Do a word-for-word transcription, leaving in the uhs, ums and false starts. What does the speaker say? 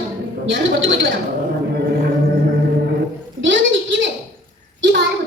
ഞാനൊന്ന് പുറത്തു പോയിട്ട് വരാം. ദേ ഒന്ന് നിൽക്കുന്നേ. ഈ പാല്.